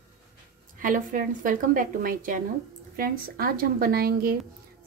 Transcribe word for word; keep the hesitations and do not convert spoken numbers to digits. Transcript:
Hello friends, welcome back to my channel. Friends, आज हम बनाएंगे।